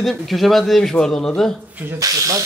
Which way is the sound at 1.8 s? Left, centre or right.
Right.